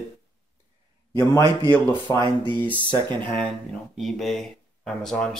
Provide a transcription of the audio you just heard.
You might be able to find these secondhand, you know, eBay, Amazon.